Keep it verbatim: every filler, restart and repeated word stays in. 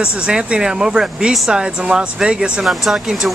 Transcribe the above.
This is Anthony. I'm over at B-Sides in Las Vegas, and I'm talking to